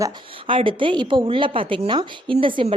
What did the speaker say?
அடுத்து இப்போ உள்ளே பார்த்தீங்கன்னா இந்த சிம்பிள்.